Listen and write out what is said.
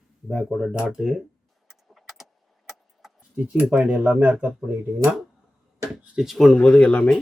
பேக்கோட tattoo, stitching point எல்லாமே அர்க்காத் பண்ணிக்கிட்டிங்கன்னா stitch பண்ணும்போது எல்லாமே.